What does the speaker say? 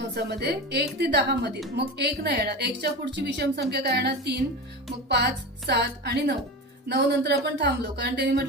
कंसामध्ये 1 ते 10 मधील, मग 1 नाही येणार, 1च्या पुढची विषम संख्या काय येणार? 3, मग 5, 7 आणि 9. 9 नंतर आपण थांबलो, कारण त्यांनी म्हटलं.